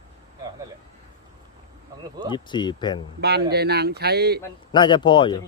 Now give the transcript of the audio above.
เออนั่นแหละ เอาเรื่องเพื่อ 24แผ่น บ้านยายนางใช้ น่าจะพออยู่